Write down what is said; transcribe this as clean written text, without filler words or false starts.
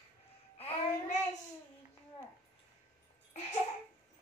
ماشي.